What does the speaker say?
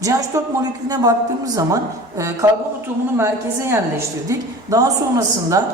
CH4 molekülüne baktığımız zaman karbon atomunu merkeze yerleştirdik. Daha sonrasında